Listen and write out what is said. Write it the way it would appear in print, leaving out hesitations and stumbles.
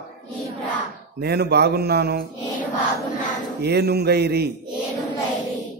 నేను బాగున్నాను. ఏనుంగైరి.